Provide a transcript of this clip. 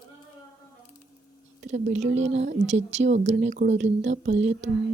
ಈ ಥರ ಬೆಳ್ಳುಳ್ಳಿನ ಜಜ್ಜಿ ಒಗ್ಗರಣೆ ಕೊಡೋದ್ರಿಂದ ಪಲ್ಯ ತುಂಬ.